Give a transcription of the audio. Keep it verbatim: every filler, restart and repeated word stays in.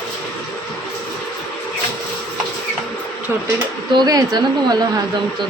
छोटे तो घ्यायचा ना तुम्हाला, हा जमतो.